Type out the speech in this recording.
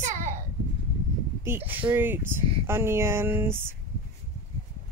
Beetroot, onions.